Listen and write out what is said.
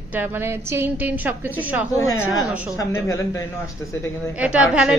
এটা মানে chain ten সবকিছু সহ হচ্ছে 69। সামনে ভ্যালেন্টাইনও আসতেছে, এটা কিন্তু এটা।